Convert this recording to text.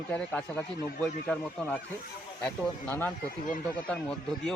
মিটারের কাছাকাছি 90 মিটার মতন আছে। এত নানান প্রতিবন্ধকতার মধ্য দিয়ে।